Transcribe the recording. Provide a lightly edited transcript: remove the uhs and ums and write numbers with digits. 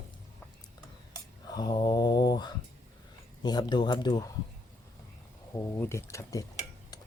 โอ้ นี่ครับดูครับดู โอ้เด็ดครับเด็ด